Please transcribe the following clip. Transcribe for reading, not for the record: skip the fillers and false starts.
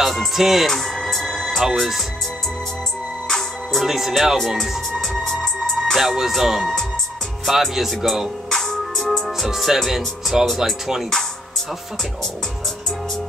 2010, I was releasing albums. That was 5 years ago. So 7. So I was like 20. How fucking old was I?